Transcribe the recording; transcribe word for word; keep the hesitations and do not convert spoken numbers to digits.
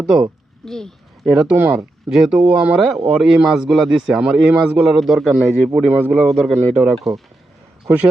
তো? জি। এটা তোমার, যেহেতু ও আমারে ওর এই মাছগুলা দিছে, আমার এই মাছগুলোরও দরকার নেই, যে পুঁটি মাছগুলোরও দরকার নেই, এটাও রাখো। খুশি?